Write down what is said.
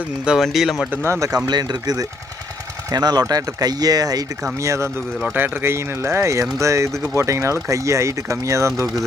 இந்த வண்டியில் மட்டும்தான் அந்த கம்ப்ளைண்ட் இருக்குது. ஏன்னா லொட்டேட்டர் கையே ஹைட்டு கம்மியாக தான் தூக்குது. லொட்டேட்டர் கையின்னு இல்லை, எந்த இதுக்கு போட்டிங்கனாலும் கையை ஹைட்டு கம்மியாக தான் தூக்குது.